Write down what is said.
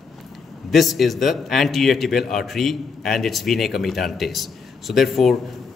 This is the anterior tibial artery and its venae comitantes. So therefore,